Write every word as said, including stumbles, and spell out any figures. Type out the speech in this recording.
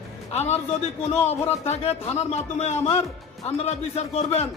আমার যদি কোনো অপরাধ থাকে, থানার মাধ্যমে আমার আপনারা বিচার করবেন।